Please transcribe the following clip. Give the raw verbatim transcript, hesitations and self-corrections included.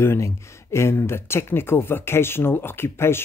Learning in the technical vocational occupation.